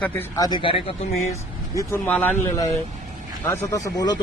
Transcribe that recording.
अधिकारी का तुम्ही इथून माल आणलेला आहे, असं तसं बोलत.